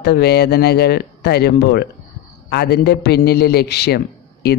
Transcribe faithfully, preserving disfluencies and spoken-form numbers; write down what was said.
വേദനകൾ തരുമ്പോൾ അതിൻ്റെ പിന്നിലെ ലക്ഷ്യം.